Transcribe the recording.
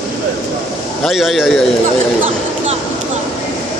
أيوه أيوه أيوه أيوه أيوه, أيوة.